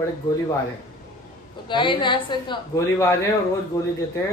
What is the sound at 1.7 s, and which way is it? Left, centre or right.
A woman's voice, centre.